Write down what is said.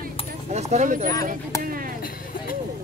Atas turun itu, atas turun. Jangan.